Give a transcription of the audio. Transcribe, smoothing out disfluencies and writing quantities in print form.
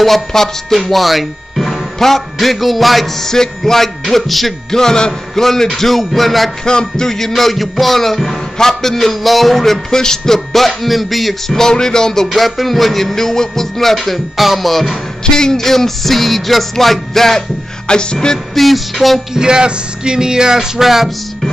I pops the wine. Pop diggle like sick, like what you gonna do when I come through? You know you wanna hop in the load and push the button and be exploded on the weapon when you knew it was nothing. I'm a king MC just like that. I spit these funky ass, skinny ass raps.